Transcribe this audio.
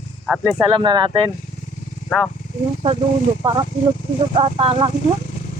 At least alam na natin. No? Yung sa dulo, parang ilog-ilog ata lang yun.